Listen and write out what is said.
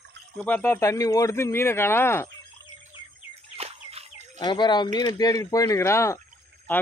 இங்கே பார்த்தா தண்ணி ஓடுது, மீனை காணோம். அங்கே பாரு, அவன் மீனை தேடிட்டு போயின்னுக்கிறான்.